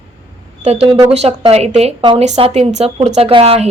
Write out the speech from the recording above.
तर तुम्ही बघू शकता इथे 6.75 इंच पुढचा गळा आहे.